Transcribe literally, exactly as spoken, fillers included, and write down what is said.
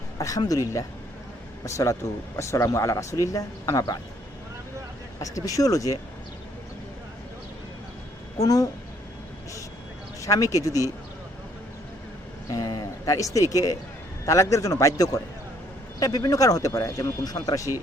আলহামদুলিল্লাহ, আসসালাতু আসসালামু আলা রাসুলিল্লাহ, আমাবাদ। আজকে বিষয় হলো যে কোনো স্বামীকে যদি তার স্ত্রীকে তালাক দেওয়ার জন্য বাধ্য করে, এটা বিভিন্ন কারণ হতে পারে, যেমন কোনো সন্ত্রাসী।